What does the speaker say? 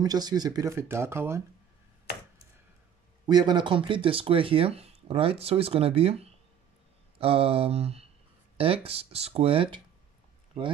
Me just use a bit of a darker one. We are going to complete the square here, right? So it's going to be x squared, right?